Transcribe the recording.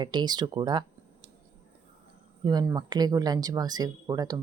Taste ಕೂಡ. ಇವನ್ ಮಕ್ಕಳಿಗೂ lunch ಬಾಕ್ಸಿಗೂ ಕೂಡ ತುಂಬ.